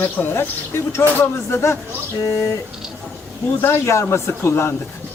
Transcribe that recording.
Olarak ve bu çorbamızda da buğday yarması kullandık.